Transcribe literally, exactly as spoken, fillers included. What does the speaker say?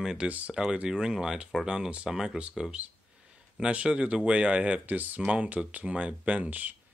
Made this L E D ring light for the Andonstar microscopes, and I showed you the way I have this mounted to my bench.